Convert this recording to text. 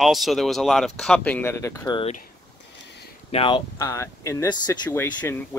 Also, there was a lot of cupping that had occurred. Now, in this situation